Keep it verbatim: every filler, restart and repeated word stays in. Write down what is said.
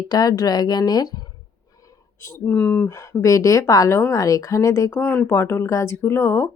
এটা ড্র্যাগনের বেডে পালং। আর এখানে দেখুন পটল গাছগুলো।